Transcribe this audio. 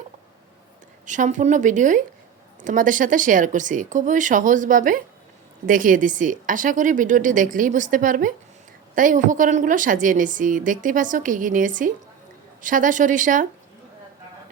সম্পূর্ণ ভিডিওই তোমাদের সাথে শেয়ার করছি, খুবই সহজভাবে দেখিয়ে দিছি। আশা করি ভিডিওটি দেখলেই বুঝতে পারবে। তাই উপকরণগুলো সাজিয়ে নিয়েছি, দেখতেই পাচ্ছ কী কী নিয়েছি। সাদা সরিষা।